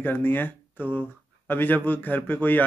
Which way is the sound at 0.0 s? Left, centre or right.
Left.